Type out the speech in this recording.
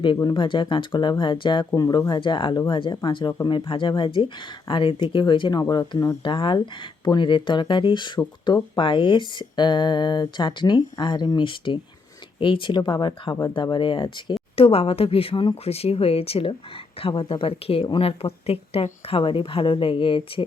বেগুন ভাজা, কাঁচকলা ভাজা, কুমড়ো ভাজা, আলু ভাজা, 5 রকমের ভাজা ভাজি। আর এদিকে হয়েছে নবরত্ন ডাল, পনিরের তরকারি, শুক্তো, পায়েস, চাটনি আর মিষ্টি। এই ছিল বাবার খাবার দাবারে আজকে। তো বাবা তো ভীষণ খুশি হয়েছিল খাবার দাবার খেয়ে, ওনার প্রত্যেকটা খাবারই ভালো লেগেছে।